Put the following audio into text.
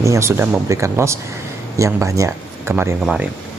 Ini yang sudah memberikan loss yang banyak kemarin-kemarin.